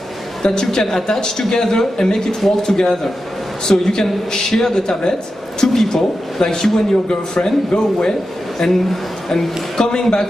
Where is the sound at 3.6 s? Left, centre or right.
Centre.